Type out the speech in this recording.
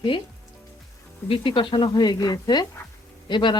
বিচি কষানো হয়ে গিয়েছে। এবার।